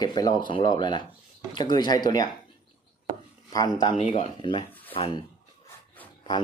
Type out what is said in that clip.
ก็บไปรอบสองรอบแล้วนะ ก็คือใช้ตัวเนี้ย พันตามนี้ก่อนเห็นไหมพัน